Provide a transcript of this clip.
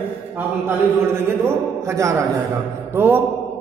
आप 39 जोड़ देंगे तो 1000 आ जाएगा। तो।